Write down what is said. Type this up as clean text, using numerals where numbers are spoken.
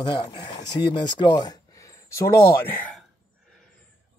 Här. Siemens Solar.